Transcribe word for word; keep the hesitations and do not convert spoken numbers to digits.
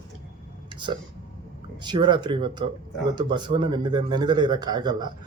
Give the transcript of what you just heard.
Sir, Shivaratri ಇವತ್ತು. ಇವತ್ತು ಬಸವನ ನೆನೆದ ನೆನೆದಲೇ ಇರೋಕ್ಕಾಗಲ್ಲ.